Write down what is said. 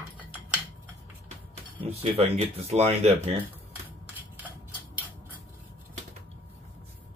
Let me see if I can get this lined up here.